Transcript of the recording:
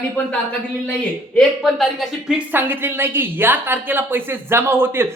पण तारखा दिलेली नाहीये, एक पण तारीख अशी फिक्स सांगितलेली नाही की या तारखेला पैसे जमा होतील.